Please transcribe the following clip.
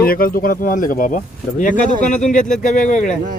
एकाच दुकानातून आणले का बाबा डबे? एका दुकानातून घेतलेत का वेगवेगळ्या?